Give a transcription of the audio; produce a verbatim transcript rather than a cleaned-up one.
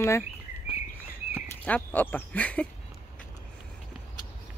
Α, όπα.